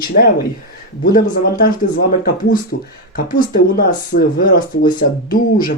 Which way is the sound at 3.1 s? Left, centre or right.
Left.